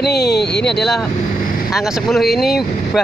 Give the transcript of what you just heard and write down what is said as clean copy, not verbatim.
Ini adalah angka 10 ini.